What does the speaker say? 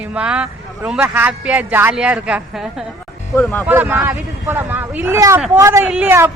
ரொம்ப ஹாப்பியா ஜாலியா இருக்காங்க. போதுமா? போலாமா வீட்டுக்கு போலாமா? இல்லையா போதும் இல்லையா?